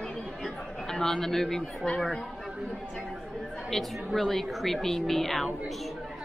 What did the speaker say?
I'm on the moving floor. It's really creeping me out.